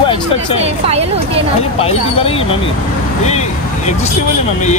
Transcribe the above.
वो एक्स्ट्रा अच्छा है। पायल होती है ना। ये पायल की तरह ही है मैम, ये एडजस्टेबल है मैम। ये।